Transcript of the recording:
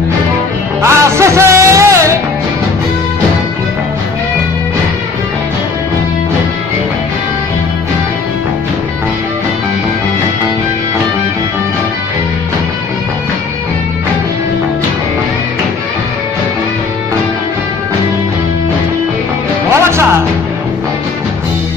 Ah, sì, sì! One more time.